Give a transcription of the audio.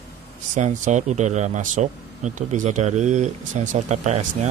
Sensor udara masuk itu bisa dari sensor TPS-nya.